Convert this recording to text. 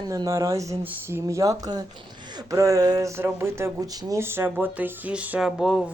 На Ryzen 7. Як зробити гучніше або тихіше, або.